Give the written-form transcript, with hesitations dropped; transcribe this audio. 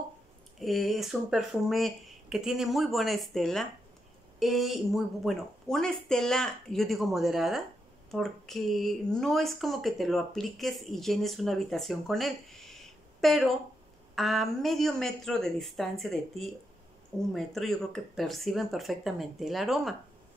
Es un perfume que tiene muy buena estela y muy bueno, una estela, yo digo moderada, porque no es como que te lo apliques y llenes una habitación con él, pero a medio metro de distancia de ti, un metro, yo creo que perciben perfectamente el aroma.